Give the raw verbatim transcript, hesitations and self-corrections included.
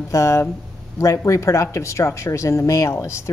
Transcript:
The re- reproductive structures in the male is through.